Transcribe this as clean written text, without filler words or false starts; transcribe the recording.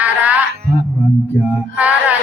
ระ Balañca.